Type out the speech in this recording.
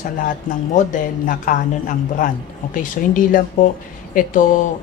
Sa lahat ng model na Canon ang brand. Okay, so hindi lang po ito.